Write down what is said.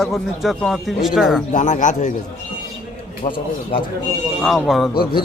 এখন নিচ্ছে তোমার 30 টাকা। দানা গাছ হয়ে গেছে, বসাতে গাছ। হ্যাঁ, ভালো। ওর।